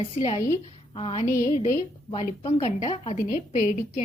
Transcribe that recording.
മനസ്സിലായി, ആനയുടെ വലിപ്പം കണ്ട് അതിനെ പേടിക്കേണ്ട.